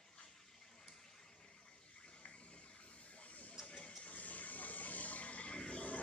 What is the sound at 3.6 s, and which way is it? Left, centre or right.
Water, left.